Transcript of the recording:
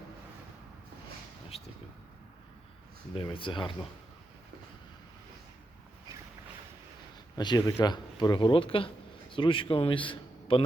Бачите, як дивиться гарно. Значить, є така перегородка з ручками з.